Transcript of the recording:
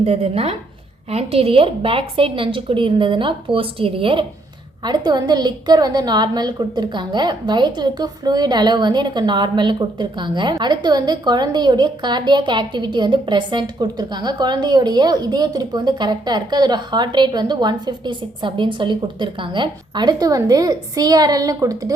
இருந்ததுன்னா anterior, back side நஞ்சுக்கொடி இருந்ததுன்னா posterior. அடுத்து வந்து லிக்கர் வந்து நார்மல் கொடுத்துருக்காங்க. வயிற்றுக்கு ஃப்ளூயிட் அளவு வந்து எனக்கு நார்மல் கொடுத்துருக்காங்க. அடுத்து வந்து குழந்தையுடைய கார்டியாக் ஆக்டிவிட்டி வந்து ப்ரெசன்ட் கொடுத்துருக்காங்க. குழந்தையுடைய இதய துடிப்பு வந்து கரெக்டாக இருக்குது. அதோட ஹார்ட் ரேட் வந்து 156 அப்படின்னு சொல்லி கொடுத்துருக்காங்க. அடுத்து வந்து சிஆர்எல்னு கொடுத்துட்டு.